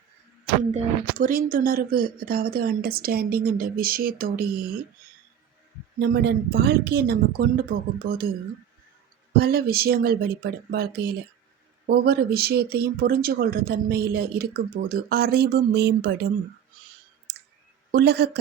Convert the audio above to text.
இந்த புரிந்துணர்வு, அதாவது அண்டர்ஸ்டாண்டிங் என்ற விஷயத்தோடையே நம்மளோட வாழ்க்கையை நம்ம கொண்டு போகும்போது பல விஷயங்கள் வெளிப்படும். வாழ்க்கையில் ஒவ்வொரு விஷயத்தையும் புரிஞ்சு கொள்கிற தன்மையில் இருக்கும்போது அறிவு மேம்படும். உலக.